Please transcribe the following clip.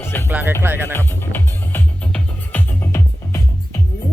เสียงกลางใกล้ๆกันนะครับ